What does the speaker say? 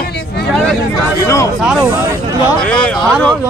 విను.